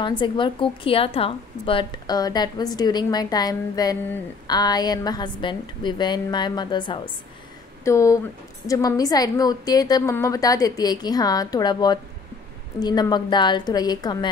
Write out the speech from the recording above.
Prawns एक बार cook किया था, but that was during my time when I and my husband, we were in my mother's house. तो जब mummy side में होती है तब मम्मा बता देती है कि हाँ, थोड़ा बहुत ये नमक डाल, थोड़ा ये कम है।